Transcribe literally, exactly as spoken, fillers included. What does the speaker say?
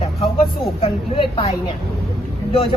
แต่เขาก็สูบกันเรื่อยไปเนี่ย โดยเฉ